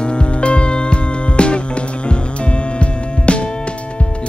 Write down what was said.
(no speech)